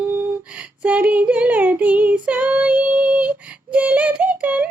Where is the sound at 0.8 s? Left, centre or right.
Centre.